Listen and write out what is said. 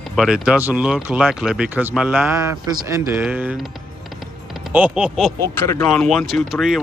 But it doesn't look likely because my life is ending. Oh, could have gone 1, 2, 3. It